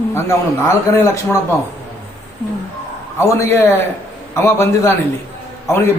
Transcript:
ಹಂಗ ಅವನು ನಾಲ್ಕನೇ ಲಕ್ಷ್ಮಣಪ್ಪ ಅವನಿಗೆ ಅವ ಬಂದಿದ್ದಾನೆ ಇಲ್ಲಿ. ಅವನಿಗೆ.